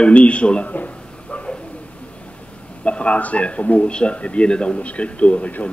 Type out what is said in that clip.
Un'isola. La frase è famosa e viene da uno scrittore, John.